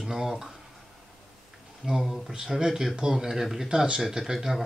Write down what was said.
Ног. Ну, представляете, полная реабилитация – это когда